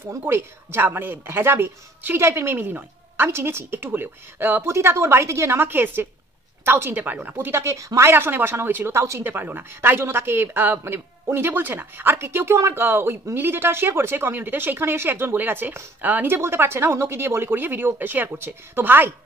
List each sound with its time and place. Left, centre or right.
0.3 s a woman's voice: right
9.3 s speech: right